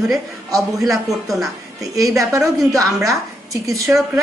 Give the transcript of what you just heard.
ধরে অবহেলা করতো না। তো এই ব্যাপারেও কিন্তু আমরা চিকিৎসকরা।